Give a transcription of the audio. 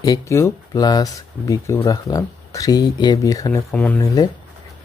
A cube plus B cube রাখলাম, three A B এখানে common নিলে।